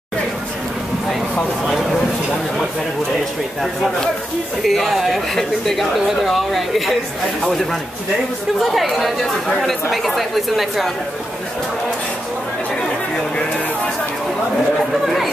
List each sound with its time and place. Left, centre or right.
4.6 s a woman's voice: centre
8.5 s a woman's voice: centre